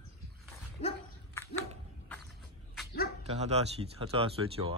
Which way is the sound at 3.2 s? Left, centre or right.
Right.